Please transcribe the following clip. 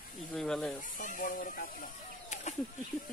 ই কৰি ভালে। সব বড় বড় কাতলা।